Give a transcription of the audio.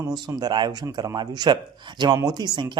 સુંદર આયોજન કરવામાં આવ્યું છે, જેમાં મોટી સંખ્યા.